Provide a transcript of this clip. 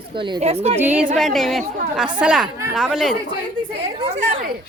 Jeans pant ఏమి అస్సలా లాభలేదు.